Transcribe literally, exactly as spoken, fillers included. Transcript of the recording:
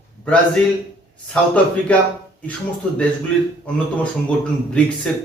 Brazil, south Africa, এই সমস্ত দেশগুলির অন্যতম সংগঠন ব্রিক্সের।